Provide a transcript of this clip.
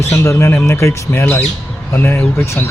દરમિયાન એમને કંઈક સ્મેલ આવી અને એવું કંઈક શંકા.